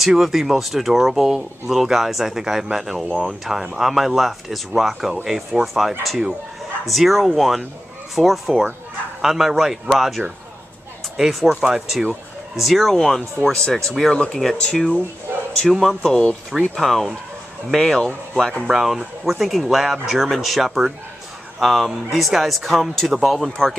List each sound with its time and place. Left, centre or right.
0.0 s speech: centre
14.1 s speech: left
15.7 s speech: centre
16.1 s speech: centre
16.7 s speech: centre
18.7 s speech: centre